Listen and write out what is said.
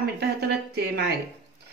هعمل بها 3 معالق.